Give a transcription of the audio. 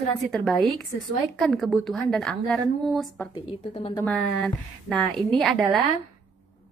Asuransi terbaik, sesuaikan kebutuhan dan anggaranmu, seperti itu teman-teman. Nah, ini adalah